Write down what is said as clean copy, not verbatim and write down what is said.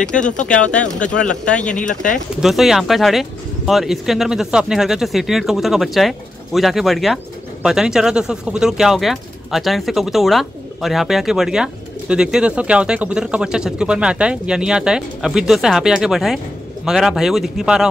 देखते हैं दोस्तों क्या होता है, उनका जोड़ा लगता है या नहीं लगता है। दोस्तों ये आम का झाड़ है और इसके अंदर में दोस्तों अपने घर का जो सेफ्टी नेट कबूतर का बच्चा है वो जाके बढ़ गया। पता नहीं चल रहा दोस्तों उस कबूतर को क्या हो गया, अचानक से कबूतर उड़ा और यहाँ पे आके बढ़ गया। तो देखते हैं दोस्तों क्या होता है, कबूतर का बच्चा छत के ऊपर में आता है या नहीं आता है। अभी दोस्तों यहाँ पे आके बैठा है मगर आप भाइयों को दिख नहीं पा रहा।